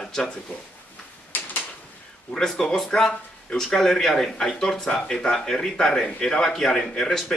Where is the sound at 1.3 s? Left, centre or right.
Left.